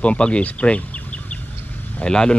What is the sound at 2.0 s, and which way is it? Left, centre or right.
Speech, centre.